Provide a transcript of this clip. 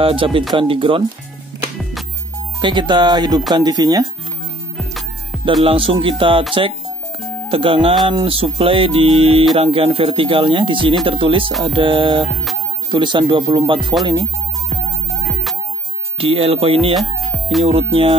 Japitkan di ground. Oke, kita hidupkan TV-nya dan langsung kita cek tegangan suplai di rangkaian vertikalnya. Di sini tertulis ada tulisan 24 volt ini di elko ini ya. Ini urutnya.